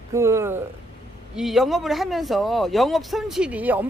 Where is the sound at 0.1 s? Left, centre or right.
Centre.